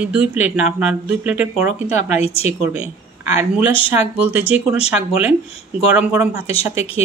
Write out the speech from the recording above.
2 plate না, আপনার 2 প্লেটের পরও কিন্তু আপনার ইচ্ছে করবে। আর মূলার শাক বলতে যে কোনো শাক বলেন, গরম গরম ভাতের সাথে খেয়ে।